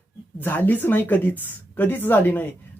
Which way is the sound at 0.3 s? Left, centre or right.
Left.